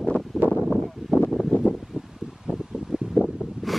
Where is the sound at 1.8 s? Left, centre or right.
Centre.